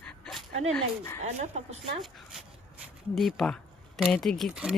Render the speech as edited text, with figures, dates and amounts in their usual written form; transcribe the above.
Ano, tapos na? Hindi pa. Tinitigil.